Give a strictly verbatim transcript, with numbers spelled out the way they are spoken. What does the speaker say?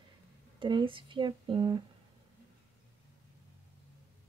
Três fiapinhos.